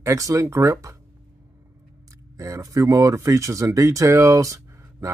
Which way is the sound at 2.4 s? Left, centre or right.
Right.